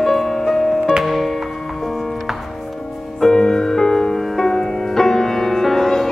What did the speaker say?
(no speech)